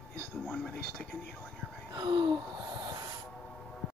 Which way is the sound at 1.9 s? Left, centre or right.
Right.